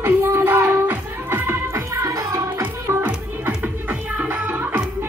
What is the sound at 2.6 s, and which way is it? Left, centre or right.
Music, right.